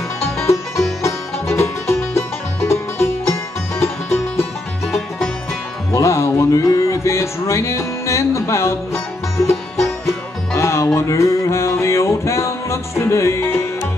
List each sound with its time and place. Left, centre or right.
0.4 s music: left
4.9 s music: centre
5.9 s music: left